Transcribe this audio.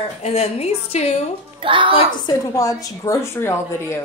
And then these two like to sit and watch grocery haul videos.